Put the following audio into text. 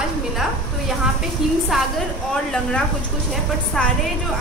आज मिला तो यहाँ पे हिमसागर और लंगड़ा कुछ कुछ है, बट सारे जो